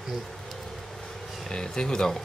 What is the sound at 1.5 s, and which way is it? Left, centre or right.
Speech, centre.